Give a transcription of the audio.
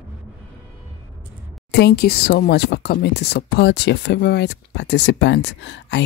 Thank you so much for coming to support your favorite participant. I